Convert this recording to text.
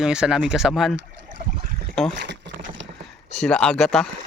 Yung isa namin kasamahan. Oh. Sila Agata.